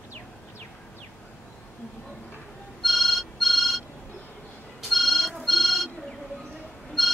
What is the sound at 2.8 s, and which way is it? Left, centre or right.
Telephone, centre.